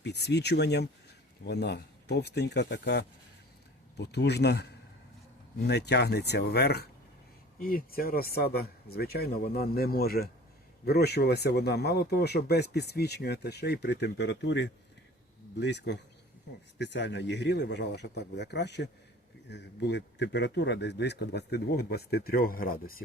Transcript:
Підсвічуванням. Вона товстенька, така, потужна, не тягнеться вверх. І ця розсада, звичайно, вона не може. Вирощувалася вона мало того, що без підсвічення, та ще й при температурі близько, ну, спеціально її гріли, вважала, що так буде краще. Була температура десь близько 22-23 градусів.